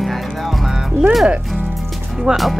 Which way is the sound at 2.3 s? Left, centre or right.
Right.